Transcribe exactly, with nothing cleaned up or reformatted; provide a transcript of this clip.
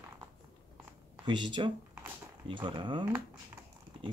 보이시죠? 이거랑.